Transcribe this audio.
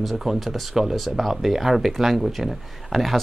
according to the scholars about the Arabic language in it, and it has